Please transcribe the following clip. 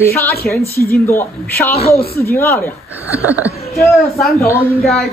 杀前7斤多，杀后4斤2两。这三头应该。